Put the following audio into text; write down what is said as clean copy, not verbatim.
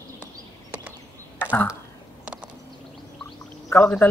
Nah, kalau kita